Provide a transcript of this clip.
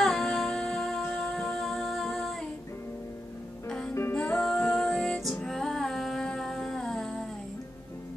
I know it's right.